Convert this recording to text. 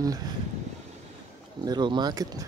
Little market.